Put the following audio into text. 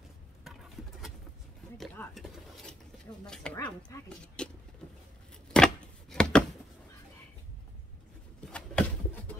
My God, I don't mess around with packaging. Okay.